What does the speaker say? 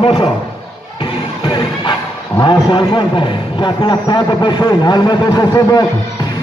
Hermoso. Almonte. Shot clock down to 15. Almonte susubok.